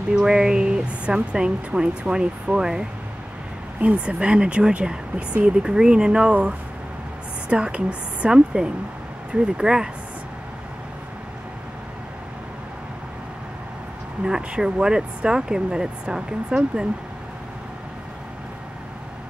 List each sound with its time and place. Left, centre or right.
0.1 s speech: centre
14.2 s speech: centre